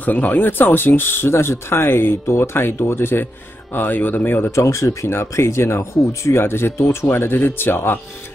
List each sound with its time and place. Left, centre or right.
0.0 s speech: left
4.5 s speech: left
5.1 s speech: left